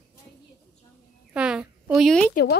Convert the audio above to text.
啊，我有一点我。